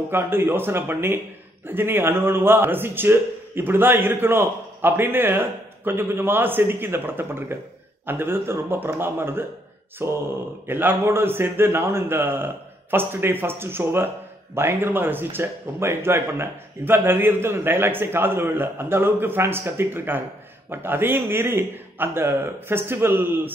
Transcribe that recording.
உட்காந்து யோசனை பண்ணி ரஜினி அணு அணுவாக ரசித்து இப்படி தான் இருக்கணும் அப்படின்னு கொஞ்சம் கொஞ்சமாக செதுக்கி இந்த படத்தை பண்ணிருக்காரு. அந்த விதத்தில் ரொம்ப பிரமாதமாக இருந்தது. ஸோ எல்லாரோட சேர்ந்து நானும் இந்த first day first ஷோவை பயங்கரமாக ரசித்தேன், ரொம்ப என்ஜாய் பண்ணேன். இன்ஃபேக்ட் நிறைய இடத்துல டைலாக்ஸே காதில் விழல, அந்த அளவுக்கு ஃபேன்ஸ் கத்திட்டு இருக்காங்க. பட் அதையும் மீறி அந்த ஃபெஸ்டிவல்.